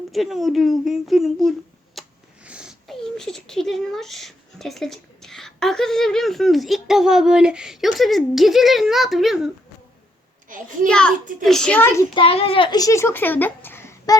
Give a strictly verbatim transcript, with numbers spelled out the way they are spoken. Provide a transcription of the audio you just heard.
Canım oğlum benim canım oğlum. Ay, yumuşacık tüylerin var. Teslacık. Arkadaşlar biliyor musunuz ilk defa böyle. Yoksa biz geceleri ne yaptı biliyor musunuz? Ya ışığa gitti arkadaşlar. Işığı çok sevdim. Ben